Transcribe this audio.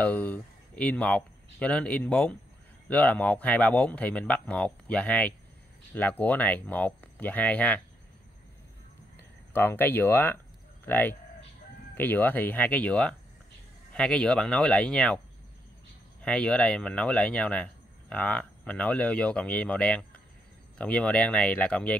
Từ in 1 cho đến in 4, đó là 1 2 3 4 thì mình bắt 1 và 2 là của này, 1 và 2 ha. Còn cái giữa đây, cái giữa thì hai cái giữa bạn nối lại với nhau, hai giữa đây mình nối lại với nhau nè. Đó, mình nối leo vô cọng dây màu đen. Cọng dây màu đen này là cọng dây.